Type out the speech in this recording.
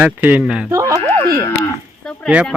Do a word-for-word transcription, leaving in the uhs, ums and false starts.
નથી ના. તો હું હે? કે.